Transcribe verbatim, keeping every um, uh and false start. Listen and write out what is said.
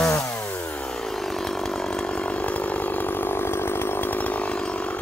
(no speech)